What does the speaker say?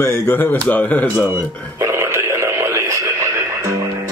México, déjeme saber, déjeme saber. Una mente llena de malicia.